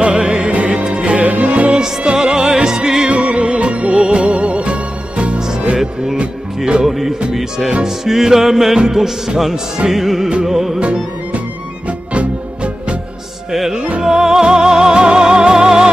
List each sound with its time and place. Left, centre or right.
0.0 s music: right
0.5 s music: right
2.1 s music: right
3.1 s music: right
6.6 s music: right
6.9 s music: centre
8.7 s music: right
10.8 s music: right
13.5 s music: centre